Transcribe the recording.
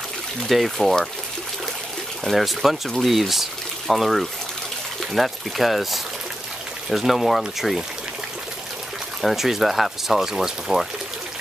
Day 4. And there's a bunch of leaves on the roof. And that's because there's no more on the tree. And the tree's about half as tall as it was before.